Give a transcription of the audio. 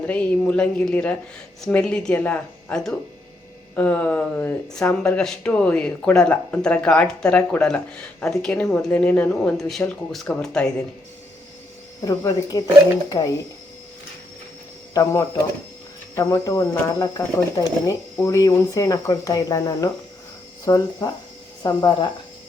ಅಂದರೆ ಈ ಮೂಲಂಗಿಲಿರೋ ಸ್ಮೆಲ್ ಇದೆಯಲ್ಲ, ಅದು ಸಾಂಬಾರ್ಗಷ್ಟು ಕೊಡಲ್ಲ, ಒಂಥರ ಘಾಟ್ ಥರ ಕೊಡಲ್ಲ. ಅದಕ್ಕೇ ಮೊದಲೇ ನಾನು ಒಂದು ವಿಷಲ್ ಕೂಗಿಸ್ಕೊಬರ್ತಾ ಇದ್ದೀನಿ. ರುಬ್ಬೋದಕ್ಕೆ ತೆಂಗಿನಕಾಯಿ, ಟೊಮೊಟೊ ಒಂದು 4 ಹಾಕ್ಕೊಳ್ತಾ ಇದ್ದೀನಿ. ಹುಳಿ ಹುಣಸೆಹಣ್ಣು ಹಾಕ್ಕೊಳ್ತಾ ಇಲ್ಲ ನಾನು. ಸ್ವಲ್ಪ ಸಾಂಬಾರ.